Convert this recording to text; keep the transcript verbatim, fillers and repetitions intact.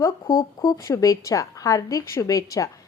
व खूप खूप शुभेच्छा, हार्दिक शुभेच्छा.